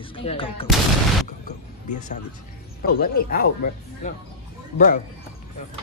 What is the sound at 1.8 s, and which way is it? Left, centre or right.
Speech, centre.